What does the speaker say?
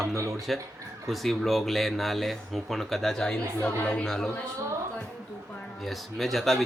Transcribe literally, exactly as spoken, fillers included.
કામનો લોડ છે. ખુશી વ્લોગ લે ના લે, હું પણ કદાચ આવીને વ્લોગ લઉં ના લઉં. શૂટ કર્યું હતું પણ. યસ, મેં જતા.